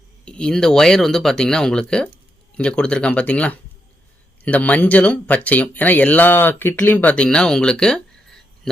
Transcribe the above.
இந்த ஒயர் வந்து பார்த்திங்கன்னா உங்களுக்கு இங்கே கொடுத்துருக்கான் பார்த்தீங்களா, இந்த மஞ்சளும் பச்சையும். ஏன்னா எல்லா கிட்லேயும் பார்த்தீங்கன்னா உங்களுக்கு.